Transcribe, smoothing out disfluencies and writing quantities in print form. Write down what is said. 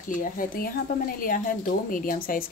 लिया है। तो यहाँ पर मैंने लिया है 2 मीडियम साइज़।